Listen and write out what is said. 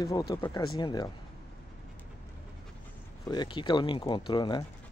E voltou para a casinha dela. Foi aqui que ela me encontrou, né?